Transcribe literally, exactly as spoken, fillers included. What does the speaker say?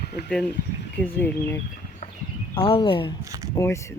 Один кизильник. Але ось.